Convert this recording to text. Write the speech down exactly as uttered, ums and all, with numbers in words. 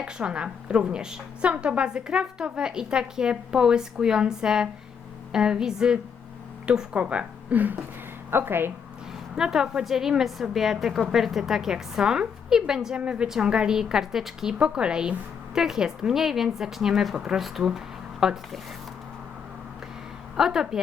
Actiona również. Są to bazy kraftowe i takie połyskujące, e, wizytówkowe. Ok, no to podzielimy sobie te koperty tak, jak są i będziemy wyciągali karteczki po kolei. Tych jest mniej, więc zaczniemy po prostu od tych. Oto.